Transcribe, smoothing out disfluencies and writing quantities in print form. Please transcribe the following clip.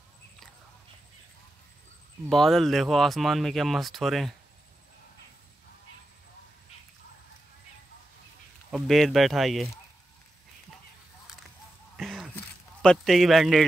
बादल देखो आसमान में क्या मस्त हो रहे हैं। और बेद बैठा है ये पत्ते की बैंडेड।